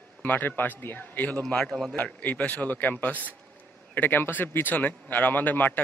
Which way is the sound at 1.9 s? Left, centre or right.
Left.